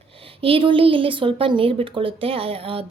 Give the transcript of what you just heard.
ಈರುಳ್ಳಿ ಇಲ್ಲಿ ಸ್ವಲ್ಪ ನೀರು ಬಿಟ್ಕೊಳ್ಳುತ್ತೆ.